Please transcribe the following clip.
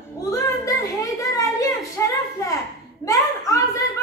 Ulu Öndər Heydər Əliyev şərəflə mən Azərbaycan.